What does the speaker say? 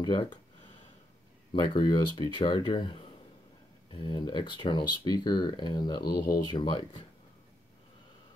Jack, micro USB charger, and external speaker, and that little hole's your mic.